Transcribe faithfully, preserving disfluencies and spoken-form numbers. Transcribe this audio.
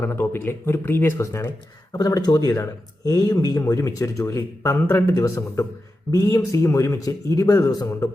എന്ന ടോപ്പിക്കിലെ ഒരു previous question ആണ്. അപ്പോൾ നമ്മുടെ ചോദ്യം ഇതാണ്: എയും ബിയും ഒരുമിച്ച് ഒരു ജോലി പന്ത്രണ്ട് ദിവസം കൊണ്ടും ബിയും സിയും ഒരുമിച്ച് ഇരുപത് ദിവസം കൊണ്ടും.